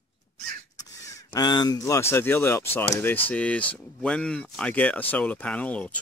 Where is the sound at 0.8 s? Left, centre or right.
Centre.